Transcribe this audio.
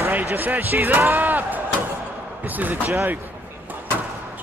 Courageous, and she's up! This is a joke.